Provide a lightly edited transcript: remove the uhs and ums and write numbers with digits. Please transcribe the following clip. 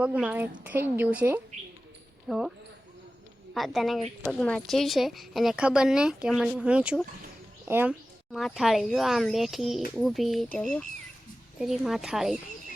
પગમાં કંઈક થઈ ગયું છે. જો આ તને કંઈક પગમાં થયું છે, એને ખબર નહીં કે મને હું છું એમ. માથાળી જો આમ બેઠી ઊભી તો જો તરી માથાળી.